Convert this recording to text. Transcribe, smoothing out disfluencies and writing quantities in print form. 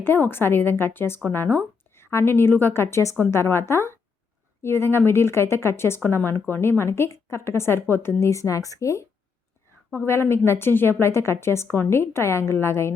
అయితే ఒకసారి ఈ విధంగా కట్ చేసుకున్నాను. అన్ని నిలువుగా కట్ చేసుకున్న తర్వాత ఈ విధంగా మిడిల్కి అయితే కట్ చేసుకున్నాం అనుకోండి, మనకి కరెక్ట్గా సరిపోతుంది ఈ స్నాక్స్కి. ఒకవేళ మీకు నచ్చిన షేప్లో అయితే కట్ చేసుకోండి, ట్రయాంగిల్ లాగా అయినా.